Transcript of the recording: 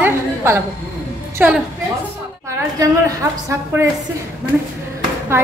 পালাবো। চলো, পাড়ার জঙ্গল হাফ সাফ করে এসেছি, মানে।